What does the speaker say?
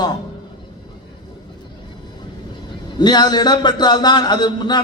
நீ அதில் இடம் பெற்றால்தான் அது முன்னாடி.